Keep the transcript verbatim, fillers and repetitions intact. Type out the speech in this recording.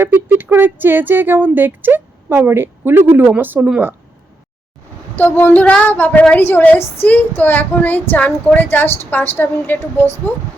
পিট পিট করে চেয়ে চেয়ে কেমন দেখছে, বাবারে, গুলু গুলু আমার সোনুমা। তো বন্ধুরা, বাপের বাড়ি চলে এসেছি। তো এখন এই চান করে জাস্ট পাঁচটা মিনিট একটু বসবো।